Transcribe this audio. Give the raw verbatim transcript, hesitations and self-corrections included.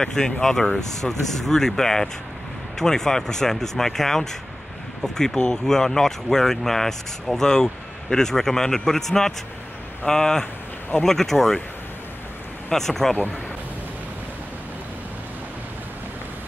Infecting others. So this is really bad. twenty-five percent is my count of people who are not wearing masks, although it is recommended, but it's not uh, obligatory. That's the problem.